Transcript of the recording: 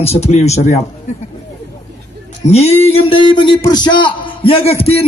Sha thliew sha riap. Ngi ngim dei ba ngi pyrshah ïa ka ktien.